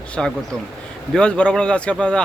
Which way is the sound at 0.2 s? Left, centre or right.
Centre.